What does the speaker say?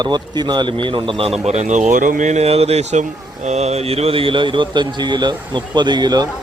64 മീനുണ്ടെന്നാണ് പറയുന്നത്. ഓരോ മീൻ ഏകദേശം 20 kilo, 25 kilo, 30 kilo.